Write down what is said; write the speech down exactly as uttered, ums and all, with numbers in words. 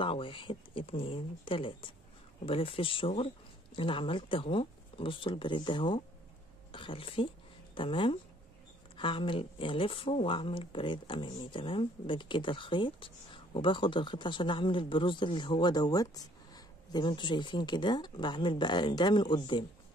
واحد اتنين تلاتة وبلف الشغل. أنا عملت اهو، بصوا البريد اهو خلفي، تمام. هعمل الفه واعمل بريد امامي، تمام. باجي كده الخيط وباخد الخيط عشان اعمل البروز اللي هو دوت زي ما أنتم شايفين كده. بعمل بقى ده من قدام.